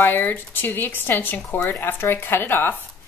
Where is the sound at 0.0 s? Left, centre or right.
Left.